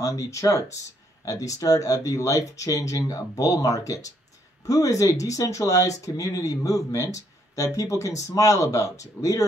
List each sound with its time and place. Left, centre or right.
0.0 s speech: left